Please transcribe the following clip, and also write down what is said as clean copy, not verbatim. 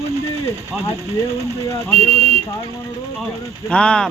ఉంది. ఆ దేవుంది, ఆ దేవుడేం తాగమనుడు, దేవుడేం.